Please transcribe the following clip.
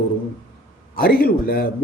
அருகில் உள்ள.